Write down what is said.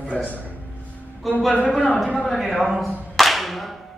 Fresa. ¿Con cuál fue con la última con la que grabamos? Una.